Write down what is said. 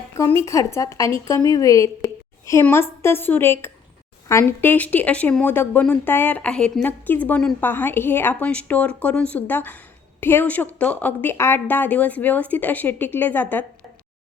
कमी खर्चात आणि कमी वेळेत हे मस्त सुरेख आणि टेस्टी असे मोदक बनून तयार आहेत. नक्कीच बनवून पहा. हे आपण स्टोअर करून सुद्धा ठेवू शकतो. अगदी 8-10 दिवस व्यवस्थित असे टिकले जातात.